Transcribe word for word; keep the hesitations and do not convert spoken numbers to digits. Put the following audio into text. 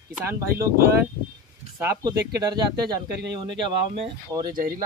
किसान भाई लोग जो है सांप को देख के डर जाते हैं जानकारी नहीं होने के अभाव में, और ये जहरीला।